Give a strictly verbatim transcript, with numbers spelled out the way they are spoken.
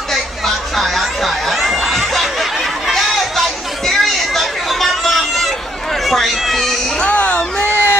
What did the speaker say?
Thank you. I try, I try, I try. Yes, are you serious? I'm here with my mom, Frankie. Oh, man.